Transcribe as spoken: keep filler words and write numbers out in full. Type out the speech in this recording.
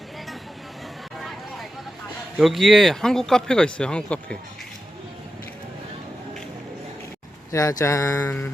여기에 한국 카페가 있어요. 한국 카페. 짜잔.